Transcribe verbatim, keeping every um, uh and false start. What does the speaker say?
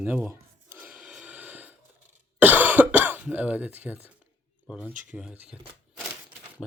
Ne bu? Evet, etiket. Buradan çıkıyor etiket.